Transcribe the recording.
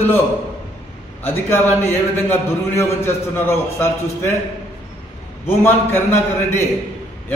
అధికారాన్ని ఏ విధంగా దుర్వినియోగం చేస్తున్నారో ఒకసారి చూస్తే, భూమన కరుణాకర్ రెడ్డి.